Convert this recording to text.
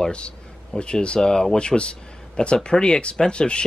which that's a pretty expensive ship.